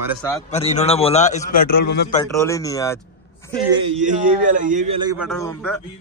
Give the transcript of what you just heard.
हमारे साथ, पर इन्होंने बोला इस पेट्रोल पंप में पेट्रोल ही नहीं है आज। ये भी अलग पेट्रोल पंप है।